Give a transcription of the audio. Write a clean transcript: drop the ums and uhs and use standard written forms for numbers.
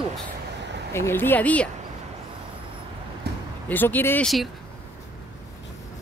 En el día a día. Eso quiere decir